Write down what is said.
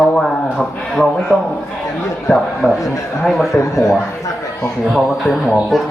วางครับ เราไม่ต้อง จับแบบให้มันเต็มหัว โอเค พอมันเต็มหัวปุ๊บ